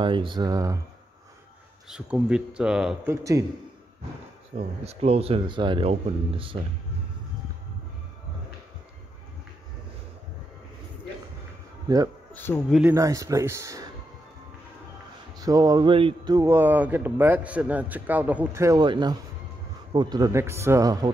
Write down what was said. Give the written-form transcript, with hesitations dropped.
Is Sukhumvit 13. So it's closed on the side, open on this side. Yep, so really nice place. So I'm ready to get the bags and check out the hotel right now. Go to the next hotel.